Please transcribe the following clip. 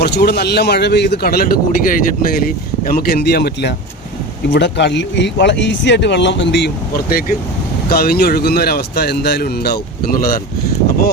കുറച്ചുകൂടെ നല്ല മഴ പെയ്ത് കടലിട്ട് കൂടി കഴിഞ്ഞിട്ടുണ്ടെങ്കിൽ നമുക്ക് എന്ത് ചെയ്യാൻ പറ്റില്ല, ഇവിടെ കടൽ ഈ വളരെ ഈസി ആയിട്ട് വെള്ളം എന്ത് ചെയ്യും, പുറത്തേക്ക് കവിഞ്ഞൊഴുകുന്ന ഒരവസ്ഥ എന്തായാലും ഉണ്ടാവും എന്നുള്ളതാണ്. അപ്പോൾ